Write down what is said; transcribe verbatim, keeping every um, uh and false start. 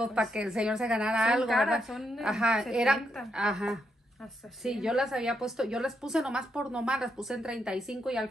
Para que el señor se ganara algo, Son caras, ¿verdad? Son de Ajá, era, setenta. Ajá. Hasta Sí, yo las había puesto, yo las puse nomás por nomás, las puse en treinta y cinco y al